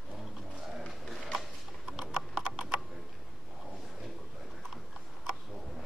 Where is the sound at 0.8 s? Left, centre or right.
Centre.